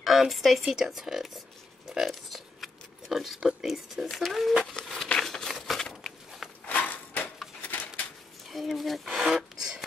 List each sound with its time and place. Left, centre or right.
0.0 s speech: centre
1.9 s a sound: centre
4.1 s speech: centre
4.7 s crumpling: centre
6.7 s a sound: left
8.5 s speech: centre